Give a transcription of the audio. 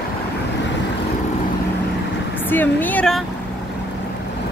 Всем мира.